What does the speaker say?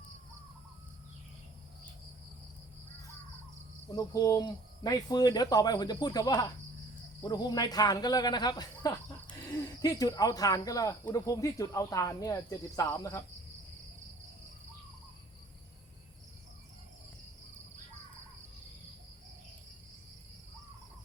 อุณหภูมิในฟืนเดี๋ยวต่อไปผมจะพูดคำว่า อุณหภูมิในถ่านกันแล้วกันนะครับ ที่จุดเอาถ่านกันละอุณหภูมิที่จุดเอาถ่านเนี่ย73นะครับ